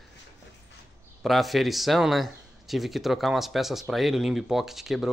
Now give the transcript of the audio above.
Para aferição, né? Tive que trocar umas peças para ele, o limb pocket quebrou.